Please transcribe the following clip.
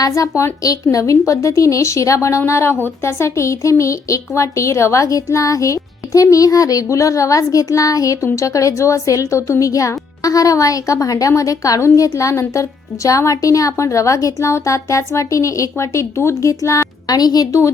आज आपण एक नवीन पद्धतीने शिरा बनवणार आहोत. त्यासाठी इथे मी एक वाटी रवा घेतला आहे. इथे मी हा रेग्युलर रवाच घेतला आहे, तुमच्याकडे जो असेल तो तुम्ही घ्या. हा रवा एका भांड्यामध्ये काढून घेतला. नंतर ज्या वाटीने आपण रवा घेतला होता त्याच वाटीने एक वाटी दूध घेतला आणि हे दूध.